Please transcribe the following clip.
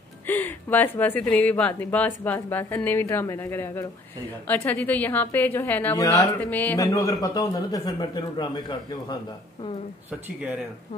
बस बस, इतनी भी बात नहीं, बस बस बस, ਇੰਨੇ ਵੀ ਡਰਾਮੇ ਨਾ ਕਰਿਆ ਕਰੋ। अच्छा जी, तो यहाँ पे जो है ना वो नाश्ते में ਮੈਨੂੰ ਅਗਰ ਪਤਾ ਹੁੰਦਾ ਨਾ ਤੇ ਫਿਰ ਮੈਂ ਤੈਨੂੰ ਡਰਾਮੇ ਕਰਕੇ ਵਿਖਾਉਂਦਾ। ਸੱਚੀ ਕਹਿ ਰਿਹਾ।